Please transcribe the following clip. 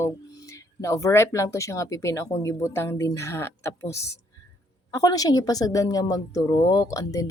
Na overripe lang to siya nga pipino akong gibutang dinha. Tapos ako lang siyang gipasagdan nga magturok and then.